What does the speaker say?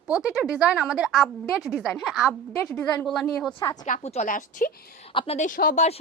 প্রতিটা ডিজাইন আমাদের update design. হ্যাঁ, আপডেট ডিজাইনগুলো নিয়ে হচ্ছে আজকে আপু চলে আসছি আপনাদের সবার।